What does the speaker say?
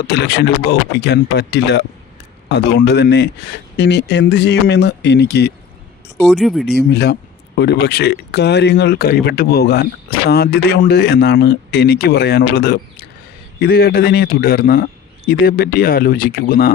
10 ലക്ഷം രൂപ ഒപ്പിക്കാൻ പറ്റില്ല. അതുകൊണ്ട് തന്നെ ഇനി എന്ത് ചെയ്യുമെന്ന് എനിക്ക് ഒരു പിടിയുമില്ല. ഒരുപക്ഷെ കാര്യങ്ങൾ കൈവിട്ടു പോകാൻ സാധ്യതയുണ്ട് എന്നാണ് എനിക്ക് പറയാനുള്ളത്. ഇത് കേട്ടതിനെ തുടർന്ന് ഇതേപ്പറ്റി ആലോചിക്കുന്ന.